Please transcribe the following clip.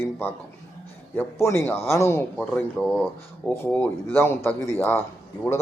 பார்க்கும். எப்போ நீங்கள் ஆணவம் படுறீங்களோ, ஓஹோ இதுதான் உன் தகுதியா, இவ்வளோ.